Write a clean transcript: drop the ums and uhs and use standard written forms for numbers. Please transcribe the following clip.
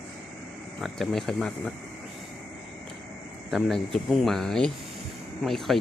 อาจจะไม่ค่อยมากนะ ตำแหน่งจุดมุ่งหมาย ไม่ค่อย